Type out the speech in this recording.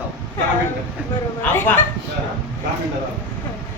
10 मिनिटं. बरोबर. आप्पा. 10 मिनिटं झालं.